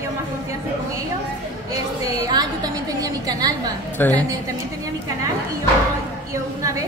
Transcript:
Yo más confianza con ellos. Yo también tenía mi canal, va. Sí. También tenía mi canal y yo una vez.